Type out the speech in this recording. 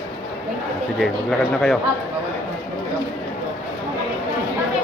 Sige, maglakad na kayo.